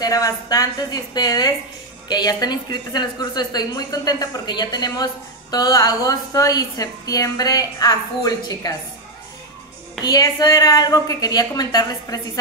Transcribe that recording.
A bastantes de ustedes que ya están inscritos en los cursos. Estoy muy contenta porque ya tenemos todo agosto y septiembre a full, chicas. Y eso era algo que quería comentarles precisamente.